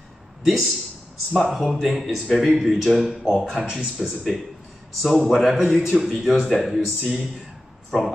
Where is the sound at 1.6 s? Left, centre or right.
Centre.